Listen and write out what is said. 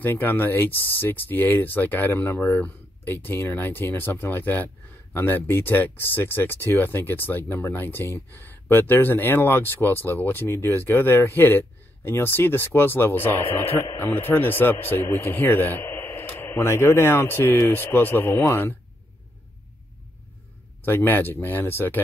Think on the 868, it's like item number 18 or 19 or something like that. On that BTECH 6X2, I think it's like number 19. But there's an analog squelch level. What you need to do is go there, hit it, and you'll see the squelch level's off. And I'm going to turn this up so we can hear that. When I go down to squelch level 1, it's like magic, man. It's okay.